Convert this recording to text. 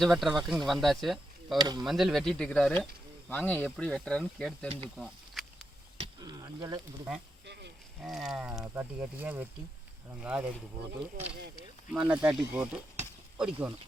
மஞ்சள் வெட்டுற பக்கம் இங்கே வந்தாச்சு. இப்போ அவர் மஞ்சள் வெட்டிட்டு இருக்கிறாரு. வாங்க, எப்படி வெட்டுறாருன்னு கேட்டு தெரிஞ்சுக்குவோம். மஞ்சள் இப்படி கட்டி கட்டியாக வெட்டி அலங்காத எடுத்து போட்டு மண்ணை தட்டி போட்டு ஒடிக்கணும்.